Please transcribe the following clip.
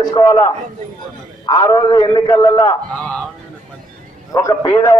చేసుకోవాలా? ఆ రోజు ఎన్నికలలో ఒక పేద.